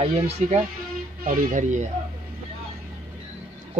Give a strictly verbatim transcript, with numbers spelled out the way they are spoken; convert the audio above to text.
I M C का और इधर ये है।